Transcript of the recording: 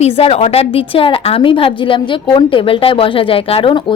পিৎজার order দিচ্ছে, আর আমি ভাবছিলাম যে কোন টেবিলটায় বসা যায়, কারণ।